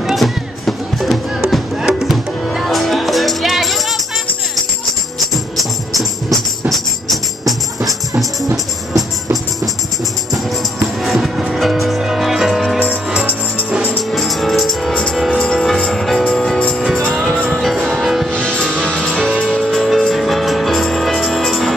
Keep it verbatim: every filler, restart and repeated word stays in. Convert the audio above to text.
Yeah, you go faster.